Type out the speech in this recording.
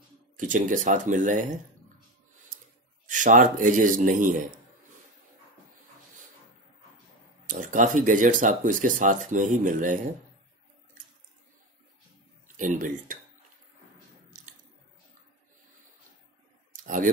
Kitchen के साथ मिल रहे हैं, शार्प एजेस नहीं है और काफ़ी गैजेट्स आपको इसके साथ में ही मिल रहे हैं इनबिल्ट। आगे।